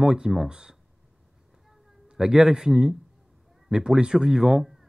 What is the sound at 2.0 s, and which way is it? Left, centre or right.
Speech, centre.